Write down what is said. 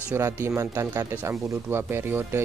Suradi, mantan Kades Ambulu 2 periode